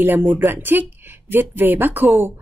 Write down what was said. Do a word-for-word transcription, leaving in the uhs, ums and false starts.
Là một đoạn trích viết về Bác Hồ.